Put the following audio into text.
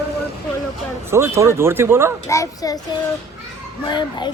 Follow કર. શું? થોડું જોરથી બોલો. લાઈક, શેર, ભાઈ.